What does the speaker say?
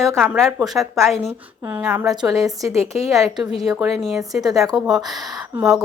হোক, আমরা আর প্রসাদ পাইনি, আমরা চলে এসেছি দেখেই আর একটু ভিডিও করে নিয়ে এসেছি। তো দেখো।